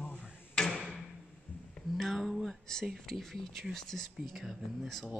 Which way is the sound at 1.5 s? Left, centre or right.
Left.